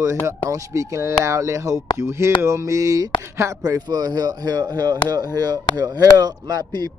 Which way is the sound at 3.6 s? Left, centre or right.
Right.